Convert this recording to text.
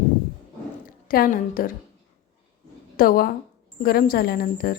त्यानंतर तवा गरम झाल्यानंतर.